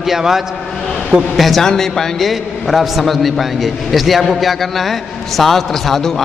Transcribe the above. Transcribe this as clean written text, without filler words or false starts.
की आवाज़ को पहचान नहीं पाएंगे और आप समझ नहीं पाएंगे। इसलिए आपको क्या करना है, शास्त्र साधु।